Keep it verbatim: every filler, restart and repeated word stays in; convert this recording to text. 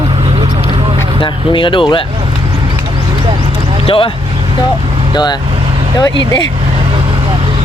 นะไม่มีกระดูกด้วย โจ๊ะอะ โจะ โจ๊ะอะ โจะอีเด